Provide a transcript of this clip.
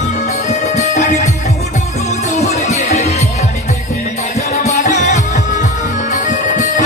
আরে টুটু টুটু।